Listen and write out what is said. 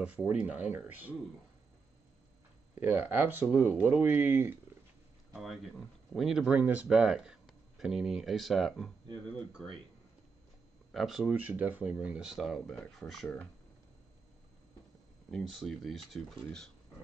The 49ers. Ooh. Yeah, absolute. What do we... I like it. We need to bring this back, Panini, ASAP. Yeah, they look great. Absolute should definitely bring this style back for sure. You can sleeve these two, please.